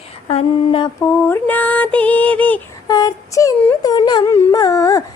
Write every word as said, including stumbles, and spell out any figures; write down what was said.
Annapurnadevi అర్చింతునమ్మా.